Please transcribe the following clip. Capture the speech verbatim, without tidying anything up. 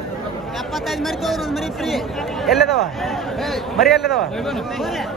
ಎಪ್ಪತ್ತೈದು ಮರಿ ತಗೋದ್ರ ಒಂದು ಮರಿ ಫ್ರೀ. ಎಲ್ಲದವ ಮರಿ? ಎಲ್ಲದವ?